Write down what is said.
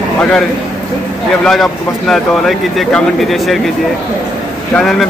अगर ये ब्लॉग आपको पसंद आए तो लाइक कीजिए, कमेंट कीजिए, शेयर कीजिए। चैनल में।